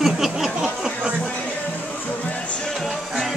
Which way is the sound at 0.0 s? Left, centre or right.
Centre.